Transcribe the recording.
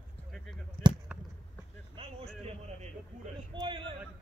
Čekaj ga, čekaj. Malo oštrije mora Veljo, kuraš.